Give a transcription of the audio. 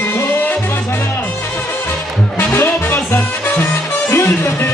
No pasa nada. No pasa. Suéltate.